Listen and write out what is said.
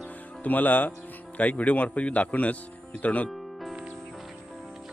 तुम्हाला काही व्हिडिओमार्फत मी दाखवणंच मित्रांनो.